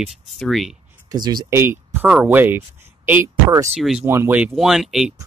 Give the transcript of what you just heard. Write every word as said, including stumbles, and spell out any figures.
three, because there's eight per wave. Eight per Series one Wave one, eight